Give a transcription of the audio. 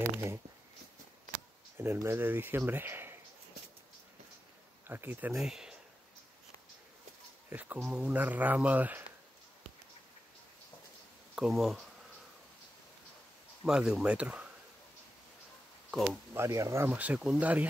En el mes de diciembre. Aquí tenéis, es como una rama, como más de un metro, con varias ramas secundarias.